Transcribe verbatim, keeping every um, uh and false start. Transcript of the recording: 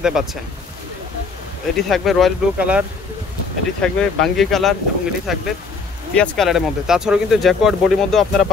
পাচ্ছেন। এটি থাকবে royal blue colour, এটি থাকবে বাঙ্গি কালার এবং এটি থাকবে পেঁয়াজ কালারের মধ্যে। তাছাড়াও কিন্তু জ্যাকওয়ার্ড বডির মধ্যেও আপনারা।